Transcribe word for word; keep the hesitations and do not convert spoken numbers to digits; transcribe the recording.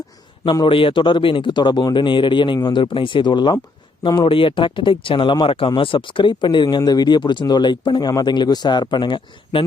நம்மளுடைய தொடர்பு எண்ணுக்கு தொடர்பு கொண்டு நேரடியாக நீங்கள் வந்து விற்பனை செய்து கொள்ளலாம். நம்மளுடைய டிராக்டர்டெக் சேனலை மறக்காமல் சப்ஸ்கிரைப் பண்ணிடுங்க. இந்த வீடியோ பிடிச்சிருந்தோ லைக் பண்ணுங்கள், மற்றவங்களுக்கு ஷேர் பண்ணுங்கள். நன்றி.